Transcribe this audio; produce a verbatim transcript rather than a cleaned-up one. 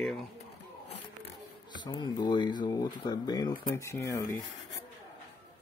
São dois, o outro tá bem no cantinho ali.